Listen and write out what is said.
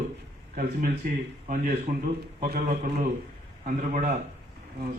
కలిసిమెలిసి పనిచేసుకుంటూ ఒకళ్ళొకళ్ళు అందరూ కూడా.